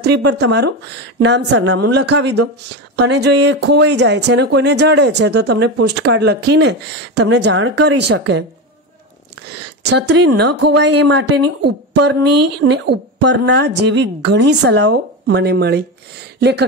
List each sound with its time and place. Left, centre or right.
0.2 s speech: right
9.8 s a woman's voice: right